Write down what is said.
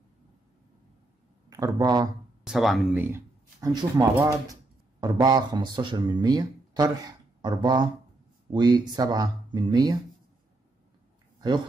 4 7 من 100. هنشوف مع بعض 4 15 من 100 طرح 4 و7 من 100. هيخرج.